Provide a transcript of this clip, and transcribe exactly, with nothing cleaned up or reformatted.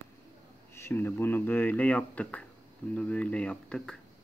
Şimdi bunu böyle yaptık. Bunu böyle yaptık.